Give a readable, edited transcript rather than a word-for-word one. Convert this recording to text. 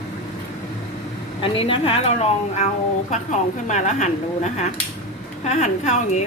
อันนี้นะคะเราลองเอาฟักทองขึ้นมาแล้วหั่นดูนะคะ ถ้าหั่นเข้าอย่างนี้